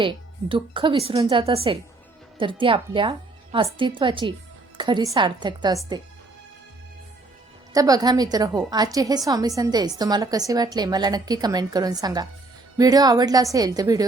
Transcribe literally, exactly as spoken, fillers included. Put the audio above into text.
दुःख विसरून जात असेल तर ती आपल्या अस्तित्वाची खरी सार्थकता असते. तर बघा मित्र हो, आजचे हे स्वामी संदेश तुम्हाला कसे वाटले मला नक्की कमेंट करून सांगा. व्हिडिओ आवडला असेल तर व्हिडिओ.